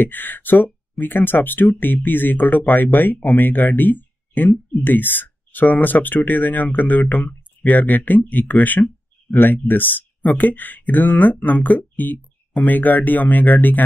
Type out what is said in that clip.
So we can substitute Tp is equal to pi by omega d in this. So നമ്മൾ substitute ചെയ്ത് കഴിഞ്ഞാൽ നമുക്ക് എന്ത് കിട്ടും? We are getting equation like this. Okay, ഇതിൽ നിന്ന് നമുക്ക് ഈ omega D omega D.